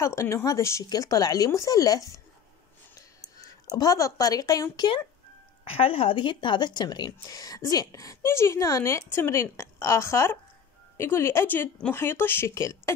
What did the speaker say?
أنه هذا الشكل طلع لي مثلث. بهذا الطريقة يمكن حل هذا التمرين. زين، نيجي هنا تمرين آخر، يقول لي أجد محيط الشكل.